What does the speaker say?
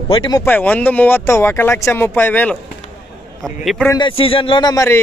1.30, 1.30, 1,30,000. ఇప్పుడుండే సీజన్లోనే మరి.